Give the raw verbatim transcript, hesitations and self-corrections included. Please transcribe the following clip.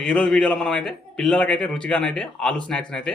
ఈ రోజు వీడియోలో మనం అయితే పిల్లలకైతే రుచిగానైతే ఆలు స్నాక్స్ అయితే.